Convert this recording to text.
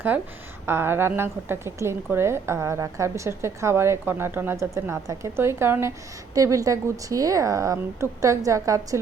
রাখার আর রান্নাঘরটাকে ক্লিন করে রাখার, বিশেষ করে খাবারের কণা টনা যাতে না থাকে। তো এই কারণে টেবিলটা গুছিয়ে টুকটাক যা কাজ ছিল।